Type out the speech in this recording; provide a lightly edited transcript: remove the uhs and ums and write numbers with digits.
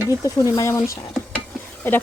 গীত তো শুনি মাইয়া মানুষ। এটা।